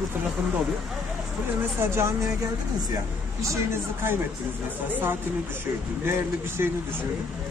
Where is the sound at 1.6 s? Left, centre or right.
Right.